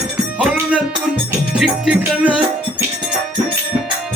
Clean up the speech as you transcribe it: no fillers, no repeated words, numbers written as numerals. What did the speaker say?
হলো না তোর ঠিক ঠিকানা।